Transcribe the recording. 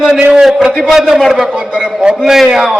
ನೀವು ಪ್ರತಿಪಾದನೆ ಮಾಡಬೇಕು ಅಂತಾರೆ. ಮೊದಲನೆಯ.